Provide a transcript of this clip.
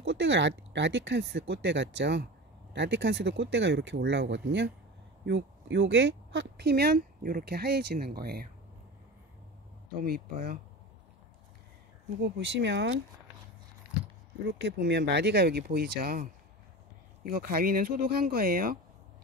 꽃대가 라디칸스 꽃대 같죠? 라디칸스도 꽃대가 이렇게 올라오거든요. 요게 확 피면 이렇게 하얘지는 거예요. 너무 이뻐요. 요거 보시면 이렇게 보면 마디가 여기 보이죠? 이거 가위는 소독한 거예요.